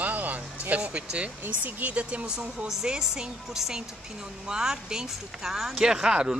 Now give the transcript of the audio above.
Très fruité. Em seguida temos um rosé 100% Pinot Noir, bem frutado. Que é raro,